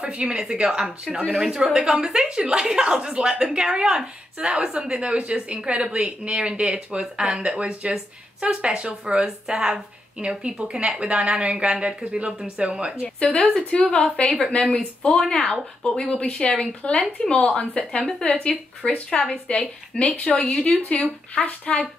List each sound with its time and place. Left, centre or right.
0.0 s speech: centre
13.0 s a woman's voice: left
15.1 s a woman's voice: centre
21.4 s a woman's voice: left